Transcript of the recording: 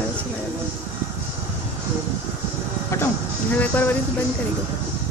આવે છે, બરાબર. હટાવું. હવે એકવાર વળી બંધ કરી દો.